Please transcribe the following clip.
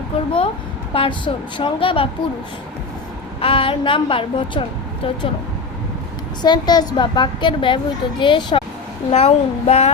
করব পার্সন, সংজ্ঞা বা পুরুষ, আর নাম্বার, বচন। তো চলো, সেন্টেন্স বা বাক্যের ব্যবহৃত যে সব নাউন বা।